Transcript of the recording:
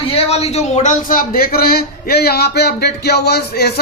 ये वाली जो मॉडल्स आप देख रहे हैं ये यहाँ पे अपडेट किया हुआ है।